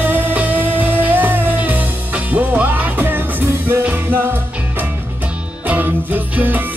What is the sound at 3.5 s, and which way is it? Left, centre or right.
Music, right.